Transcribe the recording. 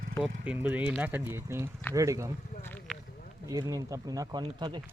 પોપટી ને બધું એ નાખી દઈએ એટલે રેડી કામ. ઈરની તો આપણે નાખવાની નથી થતી.